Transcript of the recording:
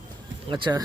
আচ্ছা।